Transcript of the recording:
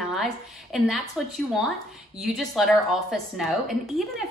And that's what you want, you just let our office know. And even if